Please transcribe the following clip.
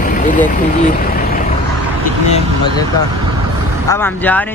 ये देखें जी कितने मज़े का। अब हम जा रहे हैं।